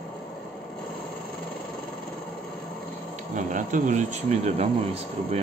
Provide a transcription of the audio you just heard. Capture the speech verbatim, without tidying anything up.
Dobra, to wrócimy do domu i spróbujemy.